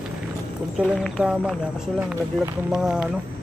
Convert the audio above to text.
Kunti lang yung tama niya kasi lang laglag ng mga ano.